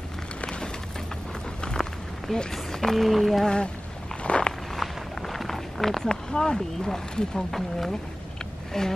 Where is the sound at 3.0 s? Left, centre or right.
Centre.